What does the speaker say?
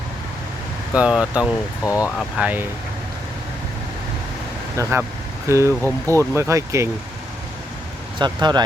ก็ต้องขออภัย นะครับ คือผมพูดไม่ค่อยเก่ง สักเท่าไหร่